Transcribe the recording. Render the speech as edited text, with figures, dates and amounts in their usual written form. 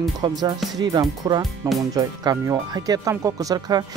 Khobja Sri Ramkhura Nomonjoy kamio. Haikhe tamo kok kwcharkha.